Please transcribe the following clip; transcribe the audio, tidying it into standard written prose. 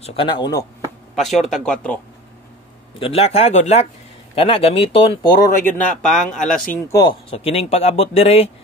So kana uno. Pasyor tag 4. Good luck ha, good luck. Kana gamiton puro ra gyud na pang alas 5. So kining pag-abot dire.